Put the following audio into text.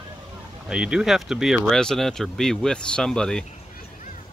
Now you do have to be a resident or be with somebody.